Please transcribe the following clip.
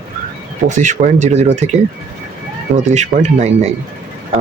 25.00 থেকে 29.99।